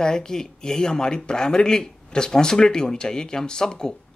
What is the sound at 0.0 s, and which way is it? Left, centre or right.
Speech, centre.